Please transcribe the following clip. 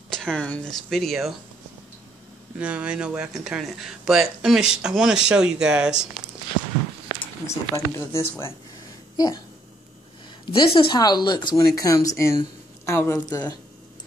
Turn this video. No, I know where I can turn it. But I want to show you guys. Let me see if I can do it this way. Yeah. This is how it looks when it comes in out of the